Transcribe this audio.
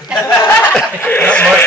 Not much.